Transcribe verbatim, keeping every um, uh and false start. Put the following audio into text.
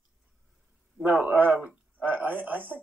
No, um, I, I think.